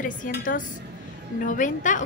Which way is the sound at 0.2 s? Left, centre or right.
Left.